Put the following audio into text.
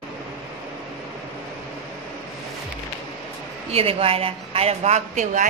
ये देखो आयरा, आयरा भागते हुए।